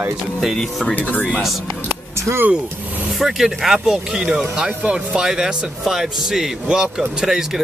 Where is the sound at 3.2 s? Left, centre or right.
Centre.